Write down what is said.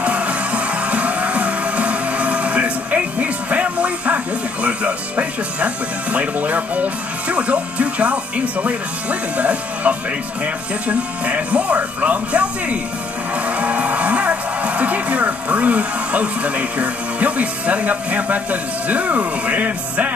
This 8-piece family package includes a spacious tent with inflatable air poles, 2 adult, 2 child insulated sleeping bags, a base camp kitchen, and more from Kelty. Next, to keep your brood close to nature, you'll be setting up camp at the zoo in San